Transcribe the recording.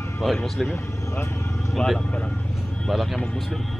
Bakit Muslim yun? Ha? Balak pa lang. Balak niya mag-Muslim.